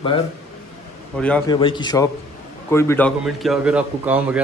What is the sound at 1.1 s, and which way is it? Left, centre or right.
Speech, centre.